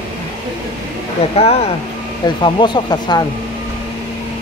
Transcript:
Y acá el famoso Hassan.